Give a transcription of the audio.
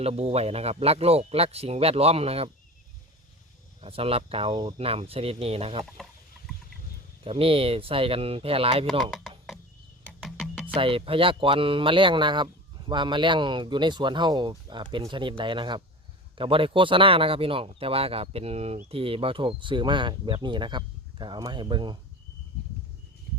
ระบุไว้นะครับรักโลกรักสิ่งแวดล้อมนะครับ สำหรับกาวน้ำชนิดนี้นะครับ ก็มีใส่กันแพร่หลายพี่น้อง ใส่พยากรณ์แมลงนะครับ ว่าแมลงอยู่ในสวนเฮาเป็นชนิดใดนะครับ ก็บ่ได้โฆษณานะครับพี่น้อง แต่ว่าก็เป็นที่บ่าวโชคซื้อมาแบบนี้นะครับ ก็เอามาให้เบิ่ง